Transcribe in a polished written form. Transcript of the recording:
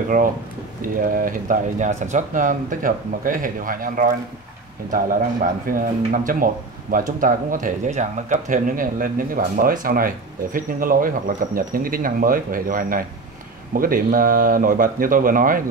Pro. Thì hiện tại nhà sản xuất tích hợp một cái hệ điều hành Android hiện tại là đang bản 5.1 và chúng ta cũng có thể dễ dàng nâng cấp thêm lên những cái bản mới sau này để fix những cái lỗi hoặc là cập nhật những cái tính năng mới của hệ điều hành này. Một cái điểm nổi bật như tôi vừa nói.